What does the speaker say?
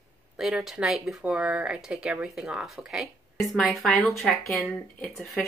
Later tonight before I take everything off, okay? This is my final check-in. It's official.